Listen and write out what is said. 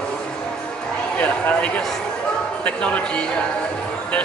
Yeah, I guess technology, there's